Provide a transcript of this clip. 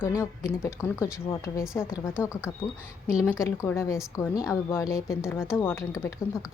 ఒక గిన్నె పెట్టుకొని కొంచెం వాటర్ వేసి ఆ తర్వాత ఒక కప్పు మిల్లిమేకర్లు కూడా వేసుకొని అవి బాయిల్ అయిపోయిన తర్వాత వాటర్ ఇంకా పెట్టుకొని పక్క.